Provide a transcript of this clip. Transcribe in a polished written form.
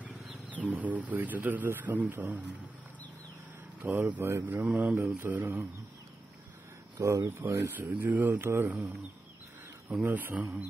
तुम हो पुरी चतुर्दश कंता। काल पाए ब्रह्मा अवतारा, काल पाए शिव जी अवतारा।